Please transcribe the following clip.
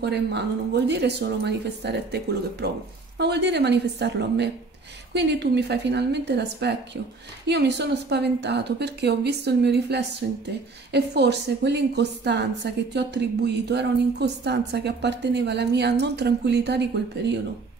Cuore in mano non vuol dire solo manifestare a te quello che provo, ma vuol dire manifestarlo a me. Quindi tu mi fai finalmente da specchio. Io mi sono spaventato perché ho visto il mio riflesso in te e forse quell'incostanza che ti ho attribuito era un'incostanza che apparteneva alla mia non tranquillità di quel periodo.